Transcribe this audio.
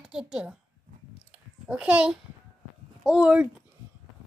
Get do. Okay? Or.